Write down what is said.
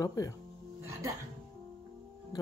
Berapa ya? Nggak ada.